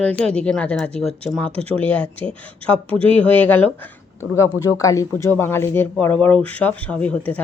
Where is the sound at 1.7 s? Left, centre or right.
Centre.